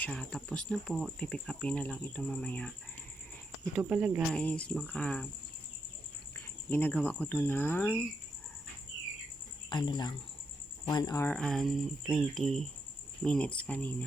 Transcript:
Siya. Tapos na po, pipick upin na lang ito mamaya. Ito pala guys, ginagawa ko to ng ano lang, 1 hour and 20 minutes kanina.